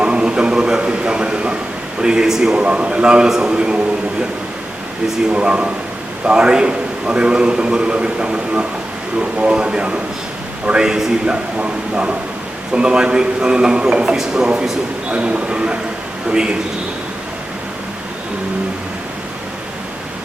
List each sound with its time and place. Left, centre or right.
0.0 s a sound: centre
2.0 s speech: centre
2.6 s a man's voice: right
5.3 s a man's voice: right
11.6 s a man's voice: right